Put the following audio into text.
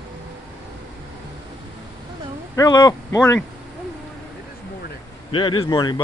Hello. Hello. Morning. Good morning. It is morning. Yeah, it is morning.